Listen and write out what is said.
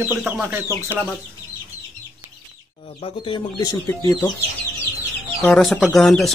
Ulit ako mga kaitlog. Salamat. Bago tayo mag-disinfect dito, para sa paghahanda sa